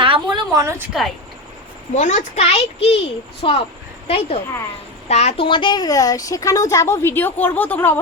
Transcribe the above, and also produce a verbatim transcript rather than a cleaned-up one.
নাম হলো Manoj kite. Manoj kite কি সব, তাই তো? হ্যাঁ। তা তোমাদের আহ, সেখানেও যাব, ভিডিও করব, তোমরা।